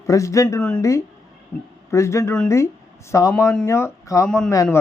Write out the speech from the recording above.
President నుండి సామాన్య common man.